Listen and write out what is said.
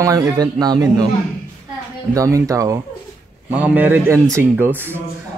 Nga yung event namin, no? Ang daming tao. Mga married and singles.